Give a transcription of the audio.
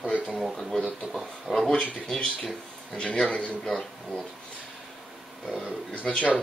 Поэтому как бы это такой рабочий, технический, инженерный экземпляр. Вот. Изначально.